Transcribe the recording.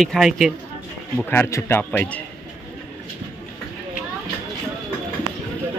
खाए के बुखार छुटा पाई।